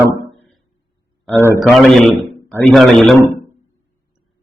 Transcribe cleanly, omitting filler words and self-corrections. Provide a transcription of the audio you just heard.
காலையில் அதிகாலையிலும்.